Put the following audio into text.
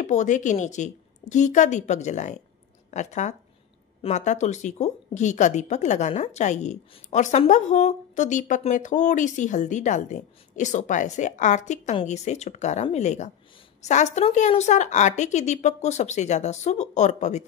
पौधे के नीचे घी का दीपक जलाएं, अर्थात माता तुलसी को घी का दीपक लगाना चाहिए और संभव हो तो दीपक में थोड़ी सी हल्दी डाल दें। इस उपाय से आर्थिक तंगी से छुटकारा मिलेगा। शास्त्रों के अनुसार आटे के दीपक को सबसे ज्यादा शुभ और पवित्र।